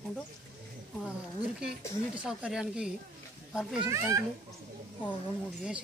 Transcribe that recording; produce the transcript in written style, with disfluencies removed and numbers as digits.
ఊరికి నీటి సౌకర్యానికి కార్పొరేషన్ ట్యాంకులు 2-3 చేసి.